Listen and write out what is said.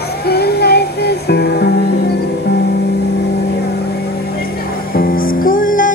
School life is School.